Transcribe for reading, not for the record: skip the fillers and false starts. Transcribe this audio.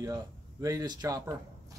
Latest chopper.